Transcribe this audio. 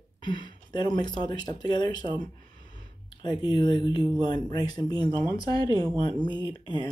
They don't mix all their stuff together, so like you want rice and beans on one side, and you want meat and